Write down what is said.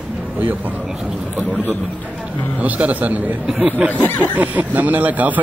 ಅಯ್ಯಪ್ಪ, ಸ್ವಲ್ಪ ದೊಡ್ಡದು. ನಮಸ್ಕಾರ ಸರ್ ನಿಮಗೆ. ನಮ್ಮನ್ನೆಲ್ಲ ಕಾಪಾಡಿ.